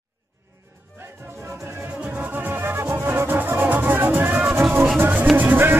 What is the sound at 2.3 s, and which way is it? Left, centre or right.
Music, right.